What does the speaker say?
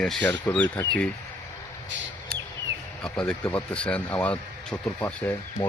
Share করে থাকি। আপনারা দেখতে পাচ্ছেন আমার চতুর্পাশে।